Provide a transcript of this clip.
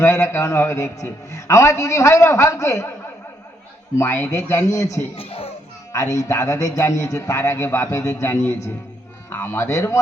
ভাইরা কেমন ভাবে দেখছে। আমার দিদি ভাইরা ভাবছে মায়েদের জানিয়েছে আর এই দাদাদের জানিয়েছে, তার আগে বাপেদের জানিয়েছে, আমাদের।